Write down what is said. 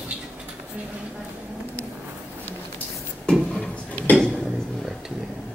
बैठी है।